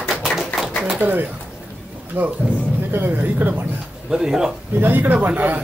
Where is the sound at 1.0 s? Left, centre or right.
Right.